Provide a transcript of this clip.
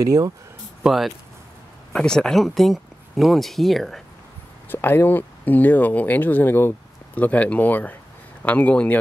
Video, but like I said, I don't think no one's here. So I don't know. Angela's gonna go look at it more. I'm going the